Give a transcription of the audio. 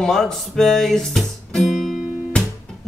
Much space.